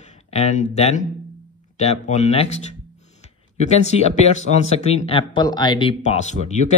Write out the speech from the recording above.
and then tap on next. You can see appears on screen Apple ID password. You can